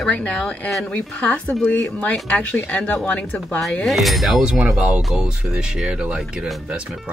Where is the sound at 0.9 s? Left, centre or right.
Centre.